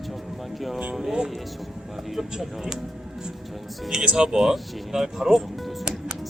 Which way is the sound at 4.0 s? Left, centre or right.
Right.